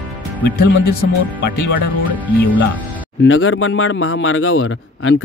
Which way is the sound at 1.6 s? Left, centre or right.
Left.